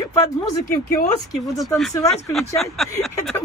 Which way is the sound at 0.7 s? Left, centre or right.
Left.